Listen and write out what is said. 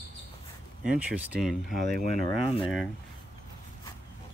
Interesting how they went around there.